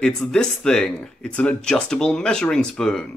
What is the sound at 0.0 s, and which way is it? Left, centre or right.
Speech, centre.